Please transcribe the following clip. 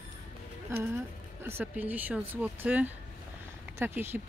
Za 50 zł. Taki chyba.